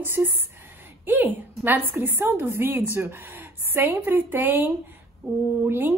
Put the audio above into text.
E na descrição do vídeo sempre tem o link.